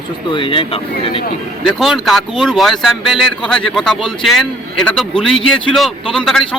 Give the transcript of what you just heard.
অসুস্থ হয়ে যায় কাকু, এটা নিয়ে কি বলবেন? দেখুন, কাকুর ভয়েস স্যাম্পেলের কথা যে কথা বলছেন, এটা তো ভুলেই গিয়েছিল তদন্তকারী।